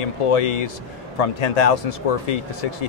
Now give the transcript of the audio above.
Employees from 10,000 square feet to 60.